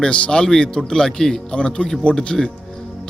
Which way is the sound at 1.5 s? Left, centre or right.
Left.